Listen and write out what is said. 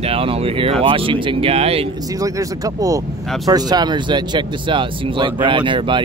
Down over here, Absolutely. Washington guy. And it seems like there's a couple first timers that check this out. It seems like Brad and everybody.